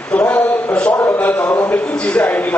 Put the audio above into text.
तो बहरहाल मैं शॉर्ट बताना चाहूँगा, हमने कुछ चीजें आइडेंटिफाई।